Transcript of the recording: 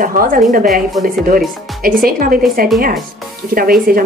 Rosalinda BR Fornecedores é de R$ 197, o que talvez seja